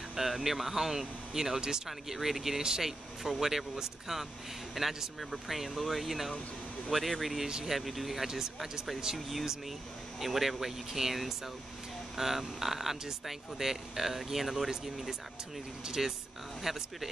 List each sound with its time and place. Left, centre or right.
0.1 s speech: centre
7.4 s speech: centre
7.7 s speech: centre